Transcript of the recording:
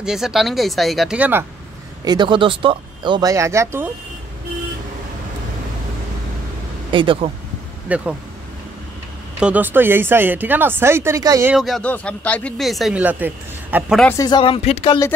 जैसे टानेंगे ऐसा आएगा, ठीक है ना। ये देखो दोस्तों, ओ भाई आजा तू, ये देखो देखो। तो दोस्तों ऐसा ही है, ठीक है ना। सही तरीका ये हो गया दोस्त, हम टाइफिट भी ऐसा ही मिलाते। अब फटाफट से हिसाब हम फिट कर लेते।